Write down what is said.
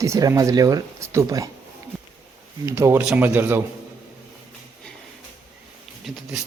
तिसऱ्या मजल्यावर स्तूप आहे. तो वरच्या मजल्यावर जाऊ. तिथं ते.